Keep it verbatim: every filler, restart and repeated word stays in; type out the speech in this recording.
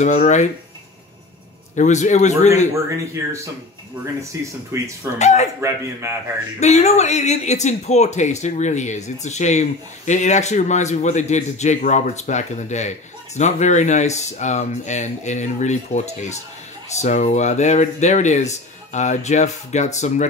About right? It was. It was really. we're Gonna, we're gonna hear some. We're gonna see some tweets from Reby and Matt Hardy. But you know what? It, it, it's in poor taste. It really is. It's a shame. It, it actually reminds me of what they did to Jake Roberts back in the day. It's not very nice, um, and, and in really poor taste. So uh, there, it, there it is. Uh, Jeff got some.